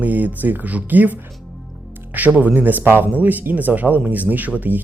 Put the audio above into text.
Цих жуків, щоб вони не спавнились і не заважали мені знищувати їх.